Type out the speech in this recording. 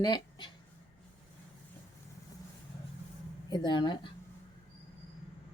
പിന്നെ ഇതാണ്.